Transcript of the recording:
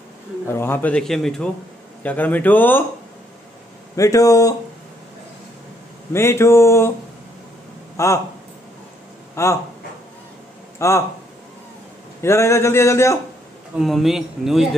और वहाँ पे देखिए मीठू क्या कर, मीठू मीठू मीठू आओ आओ आओ, इधर इधर जल्दी जल्दी आओ। Mummy news.